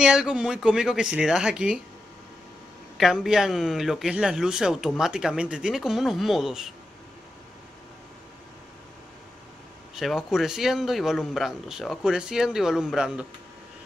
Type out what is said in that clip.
Tiene algo muy cómico que si le das aquí, cambian lo que es las luces automáticamente. Tiene como unos modos. Se va oscureciendo y va alumbrando. Se va oscureciendo y va alumbrando.